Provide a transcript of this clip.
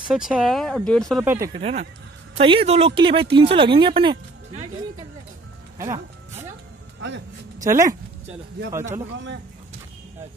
106 और 150 रुपये टिकट है ना, सही है दो लोग के लिए भाई, 300 लगेंगे अपने, है ना। चले चलो चलो।